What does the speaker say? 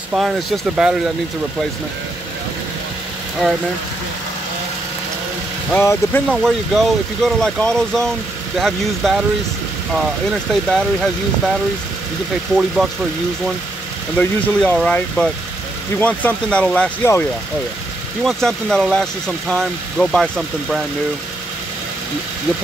Fine, it's just a battery that needs a replacement. All right, man. Depending on where you go, if you go to like AutoZone, they have used batteries. Interstate Battery has used batteries. You can pay 40 bucks for a used one, and they're usually all right. But if you want something that'll last you, oh yeah. If you want something that'll last you some time, go buy something brand new. You'll